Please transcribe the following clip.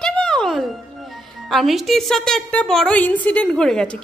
বল। আর মিষ্টির সাথে একটা বড় ইনসিডেন্ট ঘটে গেছে।